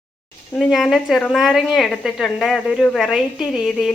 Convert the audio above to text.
ഇന്ന് ഞാൻ ചെറുനാരങ്ങ എടുത്തിട്ടുണ്ട്. അതൊരു വെറൈറ്റി രീതിയിൽ.